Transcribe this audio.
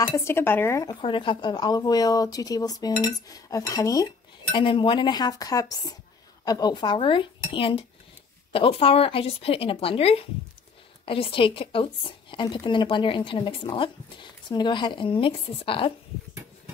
Half a stick of butter, a quarter cup of olive oil, 2 tablespoons of honey, and then 1.5 cups of oat flour. And the oat flour, I just put it in a blender. I just take oats and put them in a blender and kind of mix them all up. So I'm going to go ahead and mix this up.